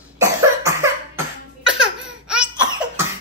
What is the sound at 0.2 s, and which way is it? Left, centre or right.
Cough, centre.